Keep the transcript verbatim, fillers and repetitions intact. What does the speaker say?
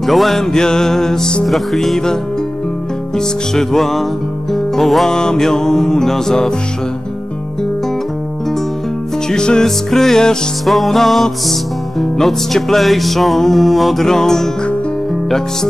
Gołębie strachliwe i skrzydła połamią na zawsze. W ciszy skryjesz swą noc, noc cieplejszą od rąk, jak.